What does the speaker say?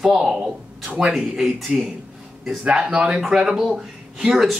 Fall 2018. Is that not incredible? Here at